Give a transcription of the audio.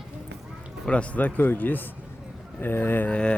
Burası da Köyceğiz.